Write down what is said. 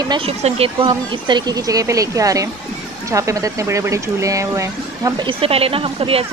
ना शुभ संकेत को हम इस तरीके की जगह पे लेके आ रहे हैं जहाँ पे मतलब इतने बड़े बड़े झूले हैं, वो हैं। हम इससे पहले ना हम कभी ऐसे।